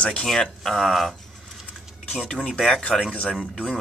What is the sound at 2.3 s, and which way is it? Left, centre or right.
Speech, centre.